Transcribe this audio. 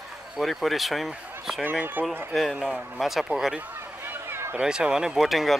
वरिपरि swimming pool ए न माछा पोखरी रहेछ भने बोटिङ।